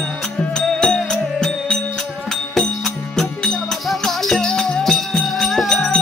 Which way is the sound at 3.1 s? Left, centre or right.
Centre.